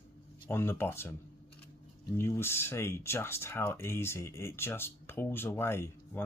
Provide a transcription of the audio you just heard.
on the bottom, and you will see just how easy it just pulls away.